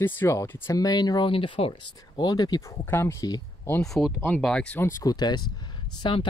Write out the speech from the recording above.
This road, it's a main road in the forest. All the people who come here on foot, on bikes, on scooters, sometimes.